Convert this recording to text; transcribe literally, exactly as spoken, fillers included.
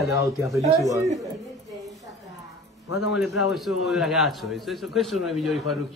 Aveva tutti i capelli suoi. Guarda come è bravo questo ragazzo, questo, questo è uno dei migliori parrucchieri.